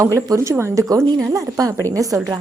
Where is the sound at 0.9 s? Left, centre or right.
Right.